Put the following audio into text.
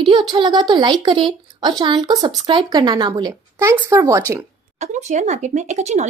Video अच्छा लगा तो लाइक करें और चैनल को सब्सक्राइब करना ना भूलें। Thanks for watching. अगर आप शेयर मार्केट में एक अच्छी नॉलेज।